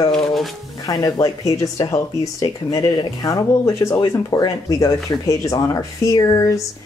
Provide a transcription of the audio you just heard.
So kind of like pages to help you stay committed and accountable, which is always important. We go through pages on our fears.